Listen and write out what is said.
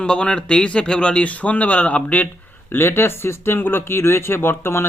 ভবনের 23শে ফেব্রুয়ারি সন্ধ্যেবেলার update, latest সিস্টেমগুলো কি রয়েছে বর্তমানে।